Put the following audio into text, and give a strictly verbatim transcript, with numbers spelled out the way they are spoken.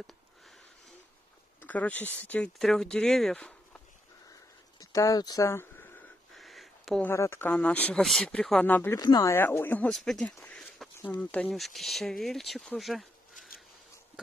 Короче, с этих трех деревьев питаются полгородка нашего. Все приходят. Она облепная. Ой, господи. Вон Танюшки щавельчик уже.